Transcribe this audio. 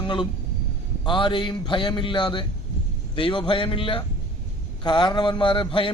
ആരെയും ഭയമില്ലാതെ, ദൈവഭയമില്ല, കാരണവന്മാരെ ഭയം.